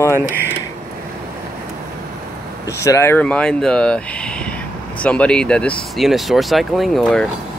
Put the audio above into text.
Should I remind somebody that this unit is short cycling, or?